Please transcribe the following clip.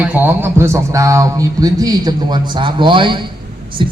ของอำเภอสองดาวมีพื้นที่จำนวน